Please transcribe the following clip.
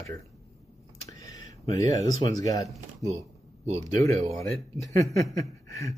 But yeah, this one's got a little dodo on it.